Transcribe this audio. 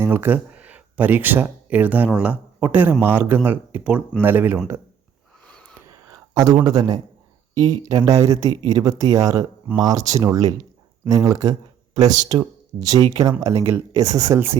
നിങ്ങൾക്ക് പരീക്ഷ എഴുതാനുള്ള ഒട്ടേറെ മാർഗങ്ങൾ ഇപ്പോൾ നിലവിലുണ്ട്. അതുകൊണ്ട് തന്നെ ഈ 2026 മാർച്ചിനുള്ളിൽ നിങ്ങൾക്ക് +2 ജയിക്കണം, അല്ലെങ്കിൽ SSLC.